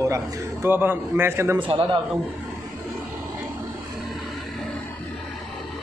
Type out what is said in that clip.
हो रहा। तो अब मैं इसके अंदर मसाला डालता हूँ।